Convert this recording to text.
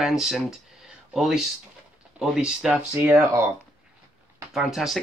And all these stuffs here are fantastic.